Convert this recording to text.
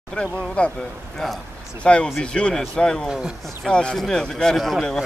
Trebuie odată să ai o viziune, să ai o... Da, semneze, care e problema.